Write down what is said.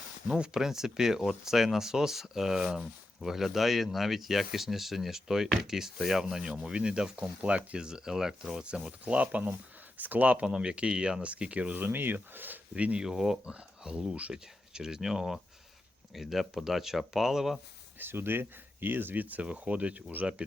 Ну, в принципі, от цей насос виглядає навіть якісніше, ніж той, який стояв на ньому. Він йде в комплекті з електро оцим от клапаном, з клапаном, який, я наскільки розумію, він його глушить. Через нього йде подача палива сюди, і звідси виходить уже під.